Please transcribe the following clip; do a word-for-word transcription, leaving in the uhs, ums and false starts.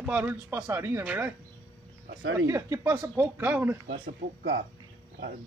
O barulho dos passarinhos, não é verdade? Passarinho. Aqui, aqui passa pouco carro, né? Passa pouco carro.